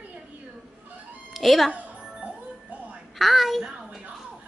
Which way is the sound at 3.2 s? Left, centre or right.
Centre.